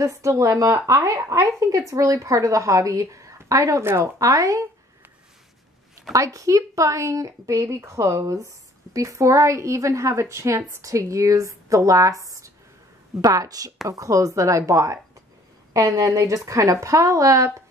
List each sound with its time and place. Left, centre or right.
0.0 s a woman's voice: right
6.1 s a woman's voice: right